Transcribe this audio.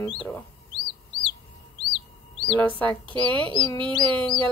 Lo saqué y miren, ya.